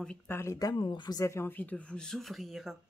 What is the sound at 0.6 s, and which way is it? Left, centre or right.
Speech, left.